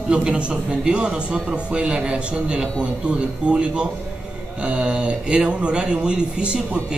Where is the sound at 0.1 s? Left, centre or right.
Right.